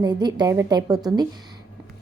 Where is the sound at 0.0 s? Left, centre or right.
Centre.